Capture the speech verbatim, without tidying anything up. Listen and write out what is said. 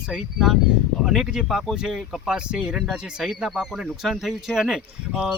સહિતના અનેક જે પાકો છે, કપાસ છે, એરંડા છે સહિતના પાકોને નુકસાન થયું છે અને અ,